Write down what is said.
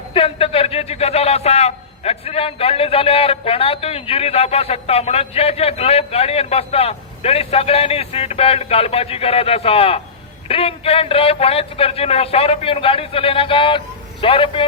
अत्यंत गरजेची गजाल आसा. एक्सिडेंट घडले जाल्यार कोणाकूय इंजुरी जावपाक शकता, म्हणून जे जे लोक गाडयेन बसता तेणी सगळ्यांनी सीट बेल्ट घालपाची गरज आसा. Drink and drive कोणेच करची न्हू. सोरो पिवन गाडी चलयनाका. सोरो पिवन.